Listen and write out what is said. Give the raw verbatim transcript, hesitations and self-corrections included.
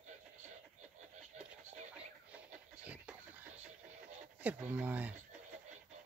E po moje. E po moje.